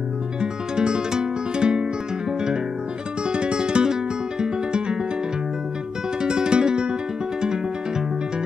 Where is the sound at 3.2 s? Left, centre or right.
Right.